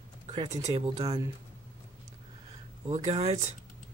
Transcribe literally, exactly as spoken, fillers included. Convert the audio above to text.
Crafting table done. Well, guys.